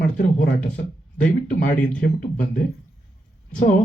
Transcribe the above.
ಮಾಡ್ತಿರೋ ಹೋರಾಟ ಸರ್, ದಯವಿಟ್ಟು ಮಾಡಿ ಅಂತ ಹೇಳ್ಬಿಟ್ಟು ಬಂದೆ. ಸೊ.